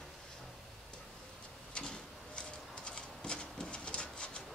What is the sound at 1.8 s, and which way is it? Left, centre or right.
Printer, left.